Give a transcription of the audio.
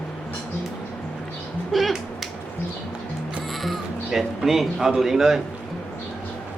เผ็ดนี่เอาดูดเองเลย